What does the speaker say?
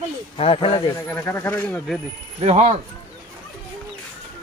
হ্যাঁ, ঠেলা দে। খারা খারা দে দে দে হর।